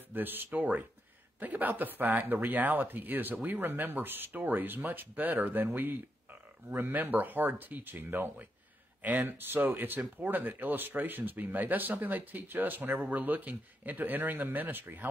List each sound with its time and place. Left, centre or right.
0.1 s speech: right